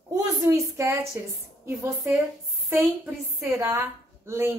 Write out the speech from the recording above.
Use um Skechers e você sempre será lembrado.